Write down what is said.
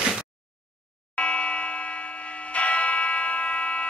(no speech)